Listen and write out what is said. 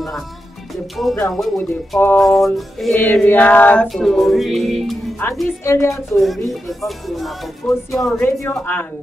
Una the program wey we dey call Area Tori. And this Area Tori dey come to una for Procyon Radio and.